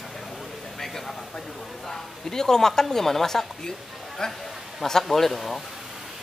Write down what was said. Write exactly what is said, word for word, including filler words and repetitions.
Megang apa-apa juga. Jadi kalau makan bagaimana? Masak? Di, hah? Masak boleh dong.